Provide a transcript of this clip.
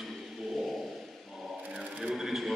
좋고 그냥 배우들이 좋아.